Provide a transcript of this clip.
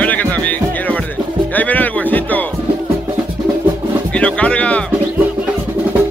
Verde que también, quiero verde. Y ahí viene el huesito. Y lo carga.